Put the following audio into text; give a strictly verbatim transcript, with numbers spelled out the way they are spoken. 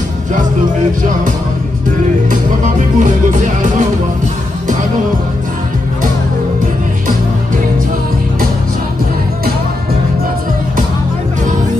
Just to make sure money dey. But my people, they go say I know what, I know what.